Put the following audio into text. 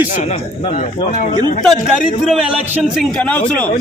ఇంత దరిద్రం ఎలక్షన్స్ ఇంక అనవసరం.